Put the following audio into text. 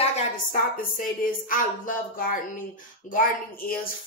I got to stop and say this. I love gardening. Gardening is